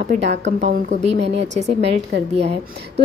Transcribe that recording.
पे dark compound को भी मैंने अच्छे से मेल्ट कर दिया है। तो।